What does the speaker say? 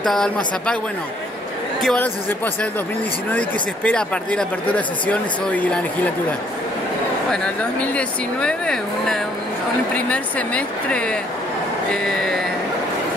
Alma Sapag, bueno, ¿qué balance se puede hacer del 2019 y qué se espera a partir de la apertura de sesiones hoy en la legislatura? Bueno, el 2019, un primer semestre.